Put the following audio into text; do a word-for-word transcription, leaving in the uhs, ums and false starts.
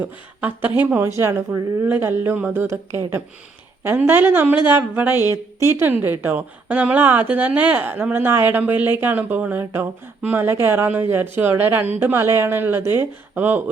അത്രയും മോശമാണ്, ഫുള്ള് കല്ലും അതും ഇതൊക്കെ ആയിട്ട്. എന്തായാലും നമ്മളിതാ ഇവിടെ എത്തിയിട്ടുണ്ട് കേട്ടോ. അപ്പോൾ നമ്മൾ ആദ്യം തന്നെ നമ്മുടെ നായാടംപൊയിലേക്കാണ് പോകണത് കേട്ടോ. മല കയറാമെന്ന് വിചാരിച്ചു. അവിടെ രണ്ട് മലയാണ് ഉള്ളത്. അപ്പോൾ.